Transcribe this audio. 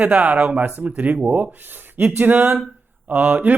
라고 말씀을 드리고, 입지는